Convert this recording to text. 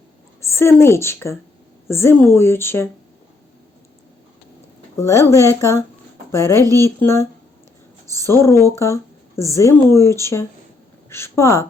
Синичка зимуюча. Лелека перелітна. Сорока зимуюча. Шпак.